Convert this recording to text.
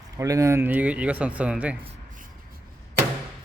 원래는 이거 썼었는데.